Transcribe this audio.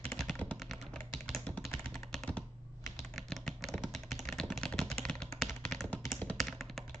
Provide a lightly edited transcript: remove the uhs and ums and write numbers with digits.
(no speech)